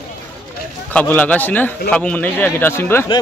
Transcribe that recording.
खाबु लागासिनो, खाबु मोननाय जायाखै दासिमबो।